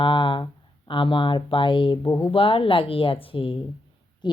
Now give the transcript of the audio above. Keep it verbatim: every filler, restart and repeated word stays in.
আমার পায়ে বহুবার লাগিয়াছে।